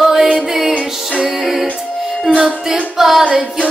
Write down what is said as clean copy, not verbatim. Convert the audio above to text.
Дышит, ноты падают.